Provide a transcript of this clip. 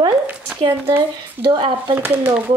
इसके अंदर दो एप्पल के लोगो।